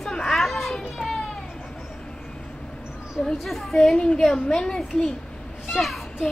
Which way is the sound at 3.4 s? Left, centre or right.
Centre.